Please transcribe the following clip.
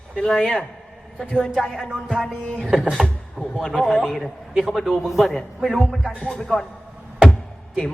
เป็นไรอ่ะ สะเทือนใจอนนทธานี โอ้โหอนนทธานีนะนี่เขามาดูมึงป่ะเนี่ย ไม่รู้เหมือนกันพูดไปก่อน